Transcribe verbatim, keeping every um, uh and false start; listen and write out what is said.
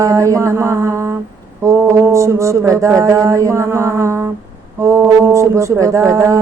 नमः. ॐ शुभप्रदाय नमः. ॐ शुभप्रदाय.